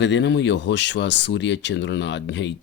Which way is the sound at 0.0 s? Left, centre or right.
Left.